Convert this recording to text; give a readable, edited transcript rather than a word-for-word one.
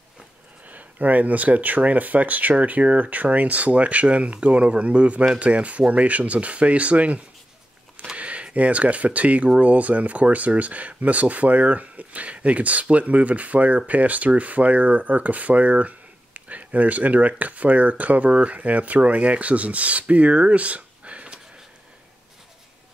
Alright, and it's got a terrain effects chart here, terrain selection, going over movement and formations and facing. And it's got fatigue rules, and of course there's missile fire. And you can split move and fire, pass through fire, arc of fire. And there's indirect fire, cover, and throwing axes and spears.